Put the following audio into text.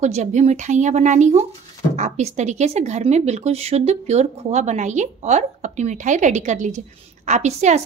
जब भी मिठाइयाँ बनानी हो आप इस तरीके से घर में बिल्कुल शुद्ध प्योर खोआ बनाइए और अपनी मिठाई रेडी कर लीजिए। आप इससे।